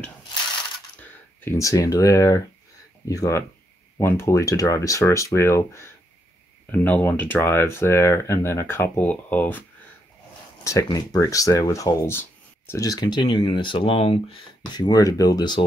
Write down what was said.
If you can see into there, you've got one pulley to drive this first wheel, another one to drive there, and then a couple of Technic bricks there with holes. So just continuing this along, if you were to build this all